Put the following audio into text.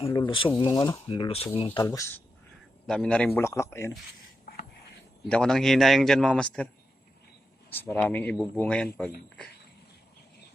Ang lulusog nung ano, ang lulusog nung talbos. Dami na rin bulaklak, ayan. Hindi ako nang hinayang dyan, mga master. Mas maraming ibubunga yan pag.